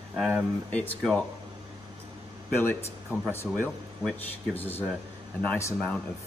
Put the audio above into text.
It's got billet compressor wheel, which gives us a nice amount of